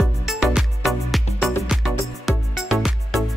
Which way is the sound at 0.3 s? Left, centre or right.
Centre.